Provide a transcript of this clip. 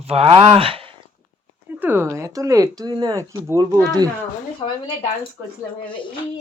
বাহ, এই তো এত লেট তুই না, কি বলবো তুই। না, মানে সবাই মিলে ডান্স করছিলাম। এই।